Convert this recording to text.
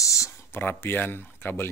Perapian kabelnya.